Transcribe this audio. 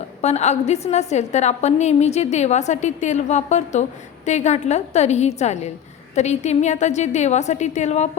पण अगदीच नसेल तर आपण नेहमी जे देवासाठी तेल वापरतो ते घातलं तरीही चालेल. तर इथे मी आता जे देवासाठी तेल वापरतो.